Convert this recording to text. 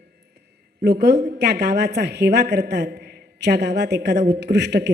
लोक त्या गावाचा हेवा करतात ज्या गावात एखादा उत्कृष्ट.